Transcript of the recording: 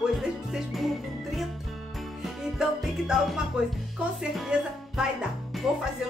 Coisa, desde vocês burro com 30, então tem que dar alguma coisa. Com certeza vai dar. Vou fazer.